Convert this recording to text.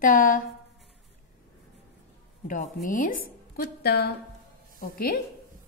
Ta. Dog means kutta. Okay.